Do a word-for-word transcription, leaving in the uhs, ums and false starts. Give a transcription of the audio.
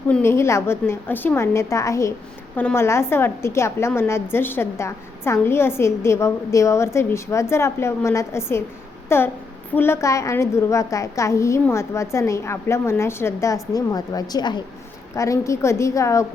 पुण्यही लाभत नाही अशी मान्यता आहे. पण मला असं वाटते की आपल्या मनात जर श्रद्धा चांगली असेल, देवा देवावरचा विश्वास जर आपल्या मनात असेल तर फुलं काय आणि दुर्वा काय काहीही महत्त्वाचं नाही. आपल्या मनात श्रद्धा असणे महत्त्वाचे आहे. कारण की कधी का.